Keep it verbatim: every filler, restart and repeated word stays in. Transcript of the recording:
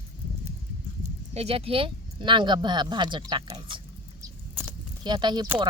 ह्याच्यात हे नांगा भा भाजत टाकायचं. हे आता हे पोरा.